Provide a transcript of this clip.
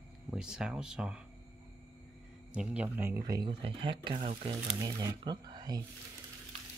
16 so. Những dòng này quý vị có thể hát karaoke và nghe nhạc rất hay.